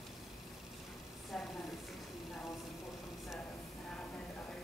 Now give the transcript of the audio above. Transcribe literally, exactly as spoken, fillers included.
seven hundred sixteen thousand four twenty-seven, and I don't know that I've ever